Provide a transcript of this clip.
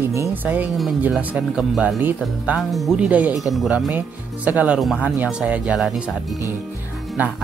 Ini saya ingin menjelaskan kembali tentang budidaya ikan gurame skala rumahan yang saya jalani saat ini. Nah,